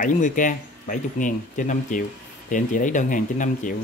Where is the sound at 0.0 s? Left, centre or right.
Left.